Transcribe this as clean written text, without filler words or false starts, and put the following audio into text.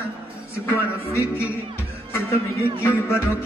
Sikuwa rafiki, sithaminiki bado.